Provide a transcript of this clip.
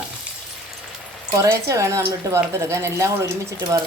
കുറേശ്ശെ വേണം നമ്മളിട്ട് വറുത്തെടുക്കാൻ. എല്ലാം കൂടെ ഒരുമിച്ചിട്ട്.